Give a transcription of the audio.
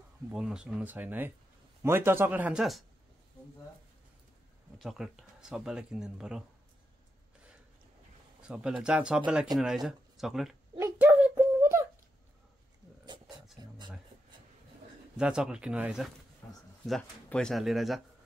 बोल्नु सुन्नु छैन है। मै त चक्लेट खान्छस्? चक्लेट सबैलाई किनिदिनु पऱ्यो। सबैलाई जा, सबैलाई किनेर आइज चक्लेट। थाहा छैन मलाई। जा चक्लेट किनेर आइज, जा पैसा लिएर जा।